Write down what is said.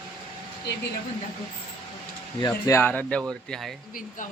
हे आपले आराध्यावरती आहे.